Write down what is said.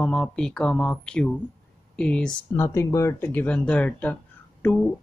P, Q is nothing but given that two